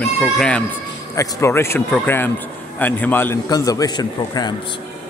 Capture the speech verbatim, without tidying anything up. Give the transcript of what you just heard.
Programs, exploration programs, and Himalayan conservation programs.